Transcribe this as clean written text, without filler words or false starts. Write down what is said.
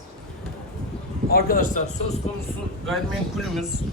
Arkadaşlar, söz konusu gayrimenkulümüz.